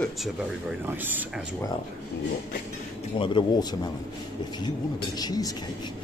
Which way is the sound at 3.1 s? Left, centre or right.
Left.